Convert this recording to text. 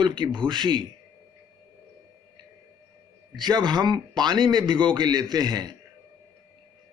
की भूसी जब हम पानी में भिगो के लेते हैं।